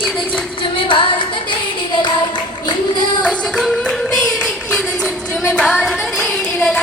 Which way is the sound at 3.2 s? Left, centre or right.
Centre.